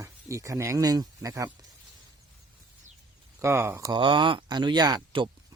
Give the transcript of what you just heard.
อีกแขนงหนึ่งนะครับ ก็ขออนุญาตจบ